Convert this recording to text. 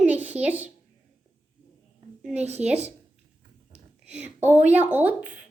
Nehir. Nehir. O'ya ot.